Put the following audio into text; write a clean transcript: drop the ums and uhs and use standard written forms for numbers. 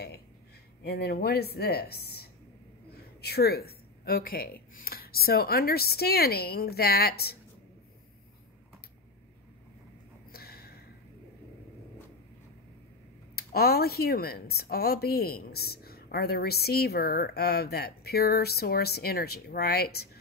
And then what is this? Truth. Okay. So understanding that all humans, all beings are the receiver of that pure source energy, right?